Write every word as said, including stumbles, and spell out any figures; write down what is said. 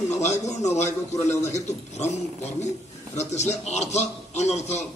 नभएको नभएको कुरा ल्याउँदाखेरि त्यो भ्रम पर्ने र त्यसले अर्थ अनर्थ।